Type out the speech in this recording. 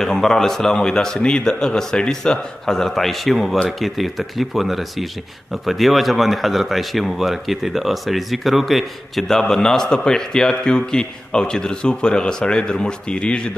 پیغمبر علیه السلام وایي داسې نه د هغه سړي څخه حضرت عایشې مبارکې ته یو تکلیف ونه رسیږي. نو په دې وجه باندې حضرت عایشې مبارکې ته د هغه سړي ذکر وکړي چې دا به ناسته په احتیاط کې وکړي او چې درڅو پورې هغه سړی در موږ تیریږي.